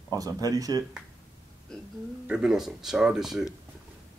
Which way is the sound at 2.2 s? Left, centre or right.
Centre.